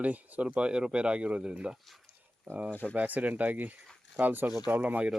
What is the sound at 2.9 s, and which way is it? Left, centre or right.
Speech, right.